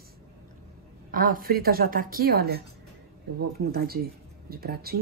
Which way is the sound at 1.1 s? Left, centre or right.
Right.